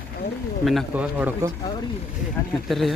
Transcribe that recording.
Mena kowa horo ko. Nete reyo.